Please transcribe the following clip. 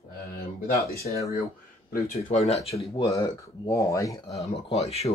Without this aerial, Bluetooth won't actually work. Why? I'm not quite sure.